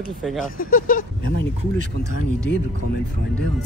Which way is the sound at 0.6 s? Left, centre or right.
Left.